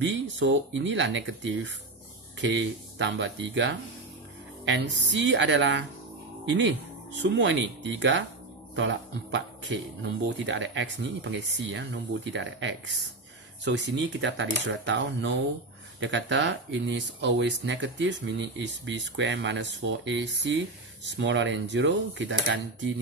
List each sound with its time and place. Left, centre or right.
0.0 s speech: right